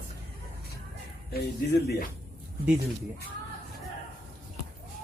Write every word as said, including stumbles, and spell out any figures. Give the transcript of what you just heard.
এই ডিজেল দিয়ে। ডিজেল দিয়ে।